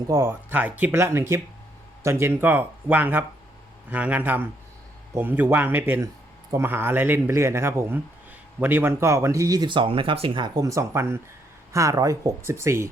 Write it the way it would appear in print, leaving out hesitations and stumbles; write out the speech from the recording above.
ก็ถ่ายคลิปไปละหนึ่งคลิป ตอนเย็นก็ว่างครับ หางานทำ ผมอยู่ว่างไม่เป็น ก็มาหาอะไรเล่นไปเรื่อยนะครับผม วันนี้วันก็วันที่ 22 นะครับ สิงหาคม 2564